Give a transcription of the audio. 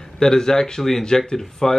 That is actually injected